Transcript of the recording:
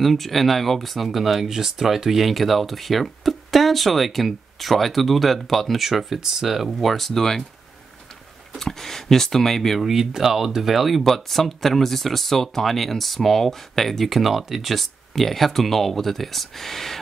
And I'm obviously not gonna just try to yank it out of here. Potentially I can try to do that, but not sure if it's worth doing. Just to maybe read out the value, but some thermistor is so tiny and small that you cannot, it just, yeah, you have to know what it is.